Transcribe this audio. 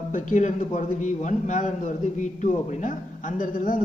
இப்போ கீழேருந்து போகிறது V1, மேலேருந்து வர்றது V2 அப்படின்னா அந்த இடத்துல தான்.